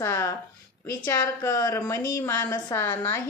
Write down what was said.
विचार कर मनी मानसा नाही.